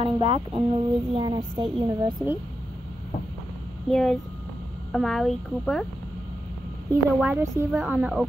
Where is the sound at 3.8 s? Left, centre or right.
Centre.